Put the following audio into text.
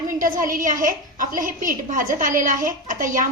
मिनिटं झालेली आहे, आपलं हे पीठ भाजत आलेलं आहे. आता या